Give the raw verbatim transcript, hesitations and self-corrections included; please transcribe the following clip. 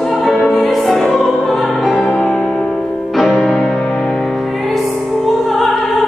Eres tú.